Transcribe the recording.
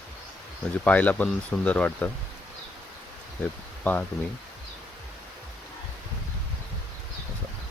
म्हणजे पाहायला पण सुंदर वाटतं. हे पहा तुम्ही असं.